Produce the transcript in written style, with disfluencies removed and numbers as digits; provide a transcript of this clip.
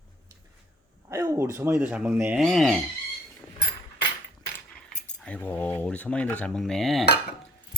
아이고, 우리 소망이도 잘 먹네. 아이고, 우리 소망이도 잘 먹네.